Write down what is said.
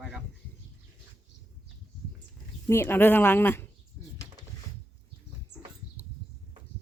ไปแล้ว มีดเอาเด้อทางหลังนะ